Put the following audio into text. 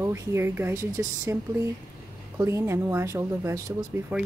Here guys, you just simply clean and wash all the vegetables before.